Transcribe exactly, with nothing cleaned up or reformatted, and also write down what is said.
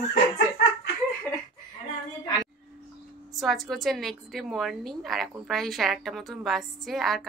So আজকে হচ্ছে next day morning, আর এখন প্রায় সাড়ে আটটা মতন বাজছে। আর।